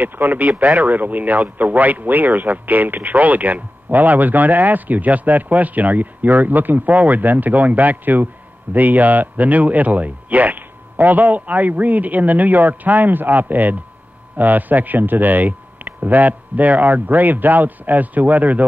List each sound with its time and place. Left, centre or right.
0.0 s speech: right